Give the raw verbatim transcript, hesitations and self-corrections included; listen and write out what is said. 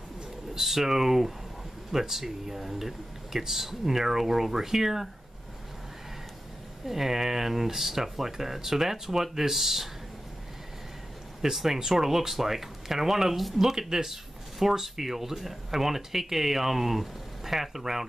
So let's see, and it gets narrower over here and stuff like that. So that's what this this thing sort of looks like. And I want to look at this force field. I want to take a um, path around.